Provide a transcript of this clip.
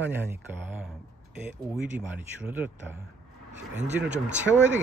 많이 하니까 오일이 많이 줄어들었다. 엔진을 좀 채워야 되겠다.